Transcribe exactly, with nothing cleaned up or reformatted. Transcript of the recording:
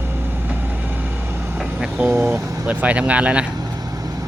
แมคโครเปิดไฟทำงานแล้วนะ